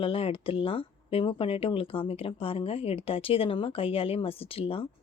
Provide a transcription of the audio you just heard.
எடுத்துடலாம். ரிமூவ் பண்ணிவிட்டு உங்களுக்கு காமிக்கிறேன் பாருங்கள். எடுத்தாச்சு. இதை நம்ம கையாலே மசிச்சிடலாம்.